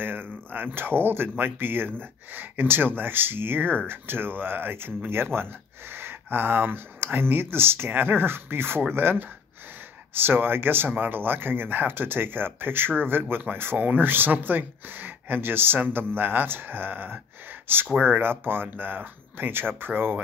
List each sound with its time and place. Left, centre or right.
0.0 s speech: right